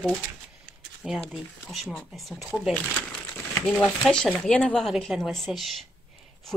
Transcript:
Regardez, franchement, elles sont trop belles. Les noix fraîches, ça n'a rien à voir avec la noix sèche. Faut